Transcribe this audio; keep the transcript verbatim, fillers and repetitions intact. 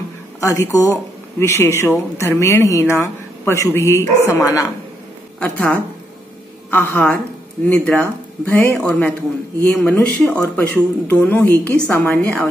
अधिको विशेषो धर्मेण हीना पशुभिः समाना। अर्थात आहार, निद्रा, भय और मैथुन ये मनुष्य और पशु दोनों ही की सामान्य।